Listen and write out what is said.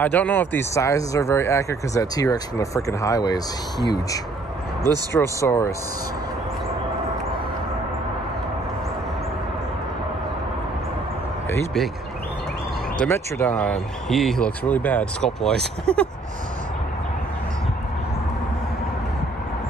I don't know if these sizes are very accurate because that T-Rex from the freaking highway is huge. Lystrosaurus. Yeah, he's big. Dimetrodon. He looks really bad sculpt-wise.